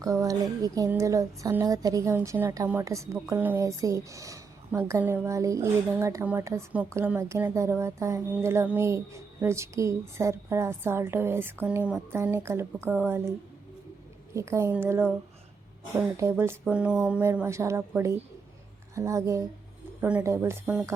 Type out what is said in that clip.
కోవాలి. ఇక ఇందులో సన్నగా తరిగి ఉంచిన టమాటోస్ ముక్కలను వేసి మగ్గనివ్వాలి. ఈ విధంగా టమాటోస్ ముక్కలు మగ్గిన తర్వాత ఇందులో మీ రుచికి సరిపడా సాల్ట్ వేసుకొని మొత్తాన్ని కలుపుకోవాలి. ఇక ఇందులో 2 టేబుల్ స్పూన్లు హోమ్ మేడ్ మసాలా పొడి, అలాగే 2 టేబుల్ స్పూన్లు.